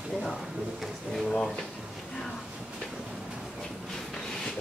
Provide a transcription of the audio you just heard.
Ja.